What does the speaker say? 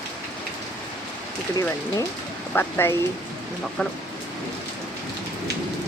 ఇక్కడ ఇవన్నీ బత్తాయి మొక్కలు.